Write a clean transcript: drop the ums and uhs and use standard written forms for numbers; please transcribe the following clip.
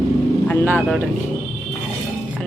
ಅನ್ನ ಅದೋಡ್ರಿ.